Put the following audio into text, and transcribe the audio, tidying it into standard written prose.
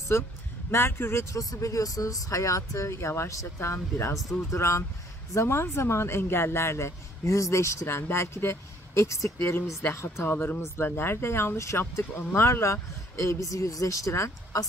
Merkür Retrosu biliyorsunuz hayatı yavaşlatan, biraz durduran, zaman zaman engellerle yüzleştiren, belki de eksiklerimizle, hatalarımızla, nerede yanlış yaptık onlarla bizi yüzleştiren.